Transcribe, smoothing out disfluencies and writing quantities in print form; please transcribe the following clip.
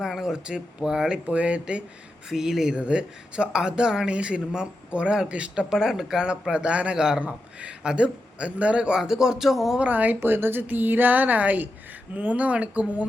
കുറച്ച് പാളിപ്പോയിട്ട് ഫീൽ ചെയ്തത്. സോ അതാണ് ഈ സിനിമ കുറേ ആൾക്ക് ഇഷ്ടപ്പെടാൻ നിൽക്കാനുള്ള പ്രധാന കാരണം. അത് എന്താ പറയുക, അത് കുറച്ച് ഓവറായിപ്പോയി. എന്ന് വെച്ചാൽ തീരാനായി 3 മണിക്കൂർ.